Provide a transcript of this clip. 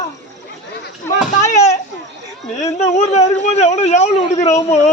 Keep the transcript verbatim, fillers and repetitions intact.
அம்மா தாயே, நீ இந்த ஊர்ல இருக்கும்போது எவ்வளவு எவ்வளவு விடுக்கிறோமோ.